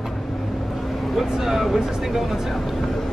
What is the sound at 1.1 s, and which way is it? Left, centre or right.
Speech, centre.